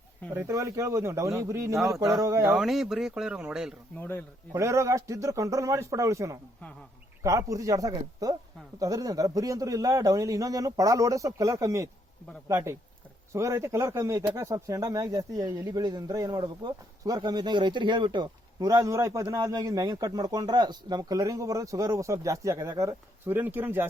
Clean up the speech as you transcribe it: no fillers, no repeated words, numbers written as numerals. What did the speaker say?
ರೈತರ ಮೇಲೆ ಕೇಳ್ಬೋದು ನೀವು, ಡೌನಿ ಬರೀ ನಿಮ್ಮಲ್ಲಿ ಕೊಳೆ ರೋಗ ಯಾವ ದಾವಣಿ ಬರೀ ಕೊಳೆ ರೋಗ ನೋಡೇ ಇಲ್ರಿ. ನೋಡೇ ಇಲ್ರಿ. ಕೊಳೆ ರೋಗ ಅಷ್ಟಿದ್ರು ಕಂಟ್ರೋಲ್ ಮಾಡಿ ಪಡ ಉಳಿಸಿವ್ ನಾವು. ಹಾ ಹಾ ಹಾ ಕಾಳು ಪೂರ್ತಿ ಜಾಡ್ಸಾಕಾಗಿತ್ತು. ಅದರಿಂದ ಅಂತಾರೆ ಬರೀ ಅಂತೂ ಇಲ್ಲ, ಡೌನಿ ಇನ್ನೊಂದೇನು ಪಡ ಲೋಡ ಸ್ವಲ್ಪ ಕಲರ್ ಕಮ್ಮಿ ಐತಿ. ಪ್ಲಾಟಿಗೆ ಶುಗರ್ ಐತಿ, ಕಲರ್ ಕಮ್ಮಿ ಐತಿ. ಯಾಕಂದ್ರೆ ಸ್ವಲ್ಪ ಶೆಂಡ ಮ್ಯಾಗ ಜಾಸ್ತಿ ಎಲಿ ಬೆಳೆದಂದ್ರೆ ಏನ್ ಮಾಡ್ಬೇಕು, ಶುಗರ್ ಕಮ್ಮಿ ಐತೆ ರೈತರಿಗೆ ಹೇಳ್ಬಿಟ್ಟು 100 120 ದಿನ ಆದ್ಮ್ಯಾಗ ಮ್ಯಾಗಿನ ಕಟ್ ಮಾಡ್ಕೊಂಡ್ರೆ ನಮ್ಮ ಕಲರಿಂಗು ಬರೋದು, ಶುಗರ್ ಸ್ವಲ್ಪ ಜಾಸ್ತಿ ಆಗತ್ತೆ. ಯಾಕಂದ್ರೆ ಸೂರ್ಯನ ಕಿರಣ ಜಾಸ್ತಿ.